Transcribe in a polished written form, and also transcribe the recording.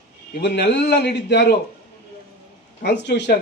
ಇವನ್ನೆಲ್ಲ ನೀಡಿದ್ಯಾರು? ಕಾನ್ಸ್ಟಿಟ್ಯೂಷನ್.